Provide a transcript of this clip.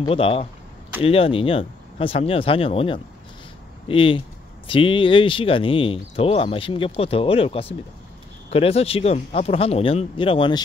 보다 1년, 2년, 한 3년, 4년, 5년 이 뒤의 시간이 더 아마 힘겹고 더 어려울 것 같습니다. 그래서 지금 앞으로 한 5년이라고 하는